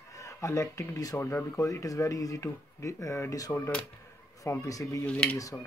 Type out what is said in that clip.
Electric desolder, because it is very easy to desolder foam PCB using this solder.